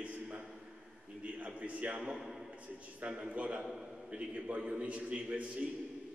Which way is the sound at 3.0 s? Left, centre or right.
Right.